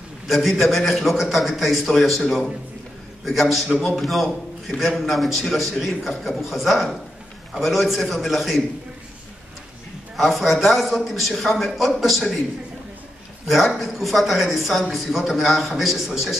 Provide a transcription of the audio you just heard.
דוד המלך לא כתב את ההיסטוריה שלו, וגם שלמה בנו חיבר אמנם את שיר השירים, כך קבעו חז"ל, אבל לא את ספר מלכים. ההפרדה הזאת נמשכה מאות בשנים, ורק בתקופת הרנסאנס בסביבות המאה ה-15-16.